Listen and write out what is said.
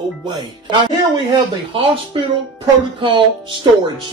Away. Now here we have the hospital protocol storage.